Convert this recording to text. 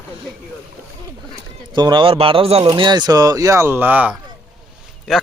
তোমরা আবার বাটার জালও নিয়ে আইছো, ইয়া আল্লাহ।